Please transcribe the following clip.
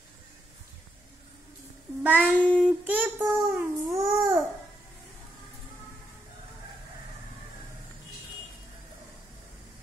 బంతి పువ్వు.